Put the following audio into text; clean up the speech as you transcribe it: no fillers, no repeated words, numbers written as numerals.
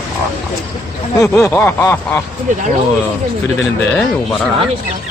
근데 날라오게 생겼는데. 그래 되는데, 요거 봐라.